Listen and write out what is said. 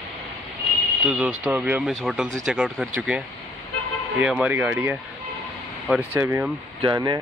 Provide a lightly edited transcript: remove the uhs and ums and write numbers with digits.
तो दोस्तों अभी हम इस होटल से चेकआउट कर चुके हैं। ये हमारी गाड़ी है और इससे अभी हम जाने।